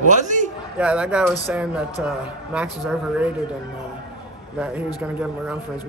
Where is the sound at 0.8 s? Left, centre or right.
Centre.